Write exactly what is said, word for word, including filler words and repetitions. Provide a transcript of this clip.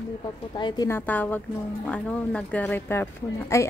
Hindi pa po tayo tinatawag nung ano, nag-repair po na. Ay,